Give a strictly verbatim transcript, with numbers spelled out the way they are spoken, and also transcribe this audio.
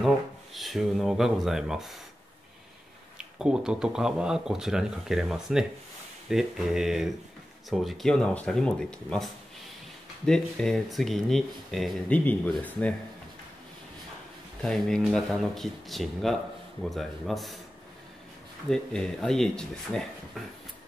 の収納がございます。コートとかはこちらにかけれますね。で、えー、掃除機を直したりもできます。で、えー、次に、えー、リビングですね。対面型のキッチンがございます。で、えー、アイエイチですね。